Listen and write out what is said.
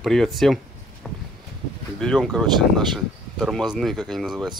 Привет всем. Берем, короче, наши тормозные, как они называются,